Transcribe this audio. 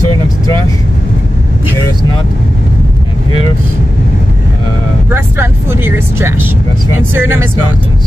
Suriname's trash. Here is not. And here's restaurant food here is trash. In Suriname is not.